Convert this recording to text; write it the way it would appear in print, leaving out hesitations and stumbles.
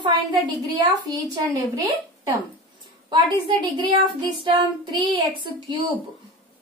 Find the degree of each and every term. What is the degree of this term? 3x cube.